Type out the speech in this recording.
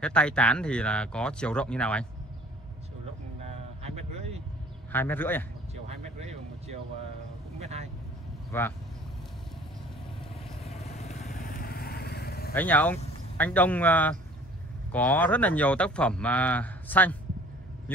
Cái tay tán thì là có chiều rộng như nào anh? Chiều rộng là 2,5 m. 2,5 m à? Một chiều 2,5 m và một chiều cũng 1,2 m. Vâng. Đấy, nhà ông anh Đông có rất là nhiều tác phẩm xanh.